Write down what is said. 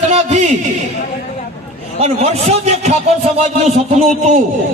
રચનાથી અને વર્ષોથી ઠાકોર સમાજનું સપનું હતું.